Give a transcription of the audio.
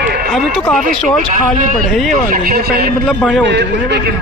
अभी तो काफ़ी स्टॉल्स खाली पड़े हैं ये वाले, ये पहले मतलब भरे होते थे।